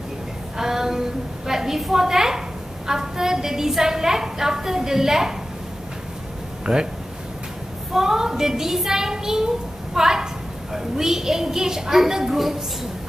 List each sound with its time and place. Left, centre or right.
0.6 s a sound: centre
2.9 s a woman's voice: centre
6.6 s speech: centre
7.9 s a woman's voice: centre